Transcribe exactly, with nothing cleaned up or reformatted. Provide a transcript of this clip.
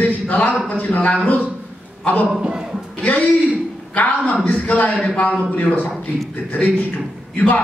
विदेशी दलाल पछि नलाग्नुहोस्। अब केही कालमा निस्कलाए नेपालमा कुनै एउटा शक्ति धेरै छिटो युवा।